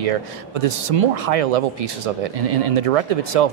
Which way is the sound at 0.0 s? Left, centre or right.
Right.